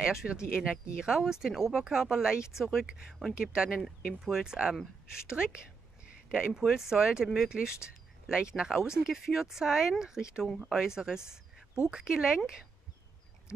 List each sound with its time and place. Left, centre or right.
0.0 s speech: centre
2.6 s speech: centre
3.3 s speech: centre
6.6 s speech: centre